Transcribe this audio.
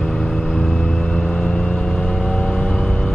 (no speech)